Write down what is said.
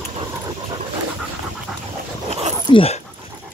Yeah.